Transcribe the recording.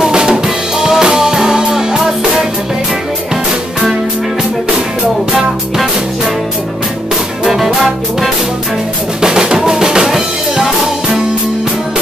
Oh, sexy baby, let me be your rocking chair. Gonna rock you away from here. Ooh, let's get it on.